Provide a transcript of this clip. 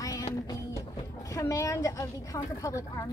I am the command of the Concord Public Army.